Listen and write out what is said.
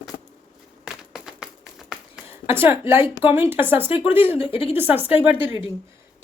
আচ্ছা, like, comment আর subscribe করে দিয়েছেন তো? এটা কিন্তু সাবস্ক্রাইবারদের রিডিং।